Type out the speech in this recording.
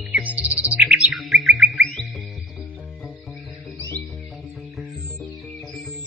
(no speech)